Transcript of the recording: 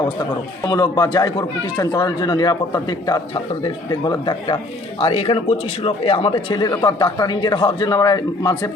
ব্যবস্থা করো মূলক বা যাই করুক, প্রতিষ্ঠান চালানোর জন্য নিরাপত্তার দিকটা, ছাত্রদের দেখভালের দিকটা। আর এখানে কোচিং আমাদের ছেলেরা তো আর ডাক্তার ইঞ্জিনিয়ার হওয়ার জন্য আমরা মানুষের।